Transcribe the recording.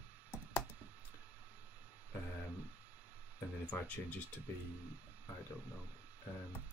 And then if I change this to be, I don't know,